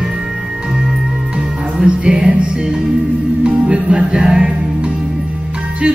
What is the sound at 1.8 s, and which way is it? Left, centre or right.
Music, right.